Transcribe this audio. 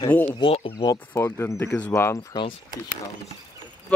What the fuck, een dikke zwaan, Frans. Die gans.